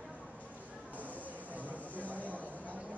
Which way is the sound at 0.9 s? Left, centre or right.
Left.